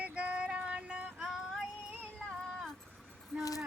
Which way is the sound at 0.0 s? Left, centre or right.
Right.